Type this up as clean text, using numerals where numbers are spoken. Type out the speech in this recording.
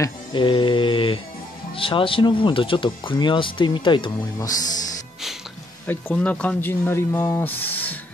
シャーシの部分とちょっと組み合わせてみたいと思います。はい、こんな感じになります。